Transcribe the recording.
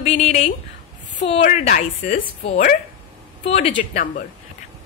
Be needing 4 dices for 4-digit number.